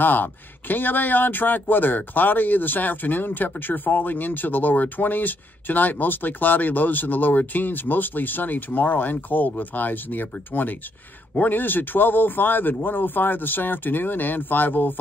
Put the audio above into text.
KMA On Track weather. Cloudy this afternoon, temperature falling into the lower 20s. Tonight, mostly cloudy, lows in the lower teens, mostly sunny tomorrow and cold with highs in the upper 20s. More news at 12:05 and 1:05 this afternoon and 5:05.